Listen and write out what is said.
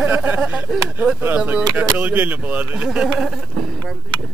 Вот это было Как колыбельную положили.